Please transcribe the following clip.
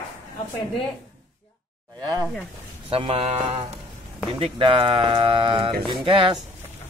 APD. Saya sama Dindik dan Dinkes.